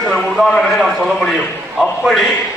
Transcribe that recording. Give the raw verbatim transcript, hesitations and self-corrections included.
சில உதாரணங்களை நாம் சொல்ல முடியும். அப்படி.